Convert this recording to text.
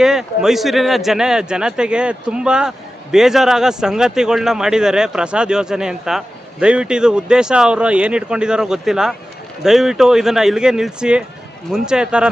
ಮೈಸೂರಿನ ಜನತೆಗೆ ತುಂಬ ಬೇಜಾರಾಗೋ ಸಂಗತಿಗಳನ್ನ ಮಾಡಿದ್ದಾರೆ ಪ್ರಸಾದ್ ಯೋಜನೆ ಅಂತ. ದಯವಿಟ್ಟು ಇದು ಉದ್ದೇಶ ಅವರು ಏನು ಇಟ್ಕೊಂಡಿದ್ದಾರೋ ಗೊತ್ತಿಲ್ಲ. ದಯವಿಟ್ಟು ಇದನ್ನು ಇಲ್ಲಿಗೆ ನಿಲ್ಲಿಸಿ, ಮುಂಚೆ ಥರ.